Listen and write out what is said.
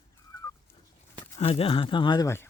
Hadi aha, tamam hadi bakayım.